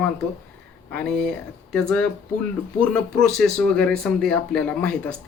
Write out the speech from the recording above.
आणतो आणि त्याचं पूर्ण प्रोसेस वगैरे समजे आपल्याला माहीत असते.